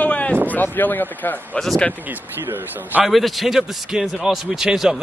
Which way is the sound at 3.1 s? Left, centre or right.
Centre.